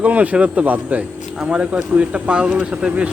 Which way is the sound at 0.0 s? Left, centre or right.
Right.